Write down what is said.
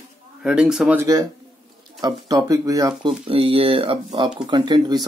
Heading समझ गए, अब टॉपिक भी आपको ये, अब आपको कंटेंट भी।